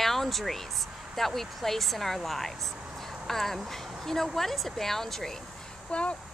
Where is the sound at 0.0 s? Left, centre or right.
Centre.